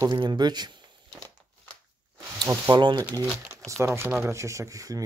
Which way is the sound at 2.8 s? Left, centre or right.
Right.